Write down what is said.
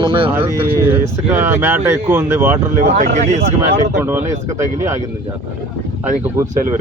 అది ఇసుక మ్యాట ఎక్కువ ఉంది, వాటర్ లెవెల్ తగ్గింది, ఇసుక మ్యాట ఎక్కువ ఉండడం వల్ల ఇసుక తగిలి ఆగింది చేస్తారు. అది ఇంకా పూర్తి స్థాయిలో.